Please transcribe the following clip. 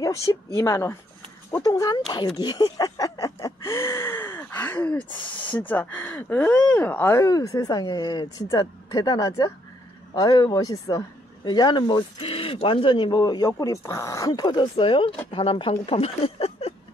12만원. 꽃동산 다육이. 아유 진짜, 아유 세상에 진짜 대단하죠? 아유 멋있어. 얘는 뭐 완전히 뭐 옆구리 팡 퍼졌어요. 단한 방구판만.